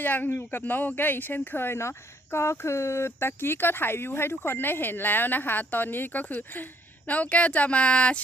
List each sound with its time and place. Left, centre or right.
0.0 s speech: left
1.8 s speech: left
7.1 s speech: left